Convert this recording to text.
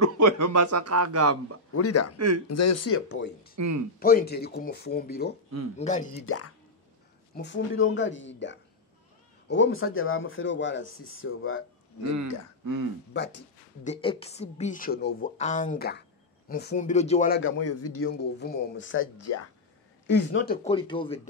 Oyo Masaka agamba. Wulira, nze yo si ye point. Point eri ku Mufumbiro nga leader. Mufumbiro nga leader, oba omusajja bamufera obwala sisi oba nedda, but the exhibition of anger Mufumbiro gye walagamu eyo vidiyo ng'ovuma omusajja is not a quality of a.